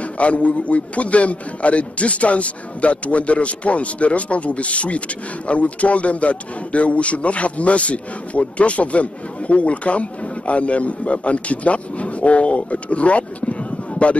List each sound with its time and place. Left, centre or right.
0.0 s speech: left